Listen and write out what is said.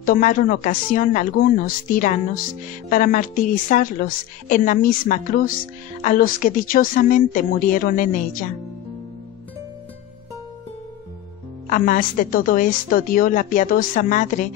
Tomaron ocasión algunos tiranos para martirizarlos en la misma cruz a los que dichosamente murieron en ella. A más de todo esto dio la piadosa madre